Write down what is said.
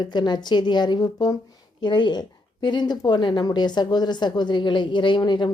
நற்செய்தி அறிவிப்போம். பிரிந்து போன நம்முடைய சகோதர சகோதரிகளை இறைவனிடம்.